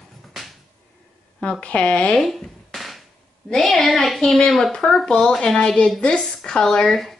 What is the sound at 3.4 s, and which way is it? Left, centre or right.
Speech, centre.